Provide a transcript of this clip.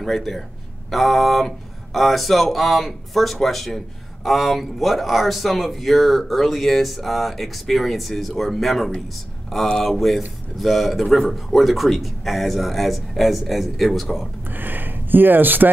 Right there. First question, what are some of your earliest experiences or memories with the river or the creek, as it was called? Yes,